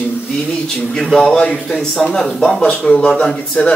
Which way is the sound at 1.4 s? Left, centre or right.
Left.